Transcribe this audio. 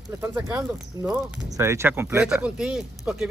Le están sacando. No. Se echa completa. Se echa con ti, porque